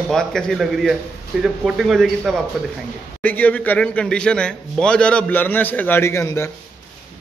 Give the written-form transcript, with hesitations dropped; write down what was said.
बात कैसी लग रही है, फिर जब कोटिंग हो जाएगी तब आपको दिखाएंगे। गाड़ी की अभी करंट कंडीशन है, बहुत ज़्यादा ब्लरनेस है गाड़ी के अंदर।